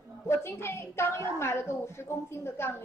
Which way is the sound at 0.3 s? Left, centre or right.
Left.